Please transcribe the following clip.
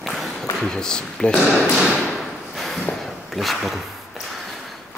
Okay, hier ist Blech. Blechplatten.